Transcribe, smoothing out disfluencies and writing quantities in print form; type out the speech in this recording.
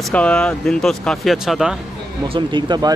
इसका दिन तो काफ़ी अच्छा था, मौसम ठीक था, बारिश।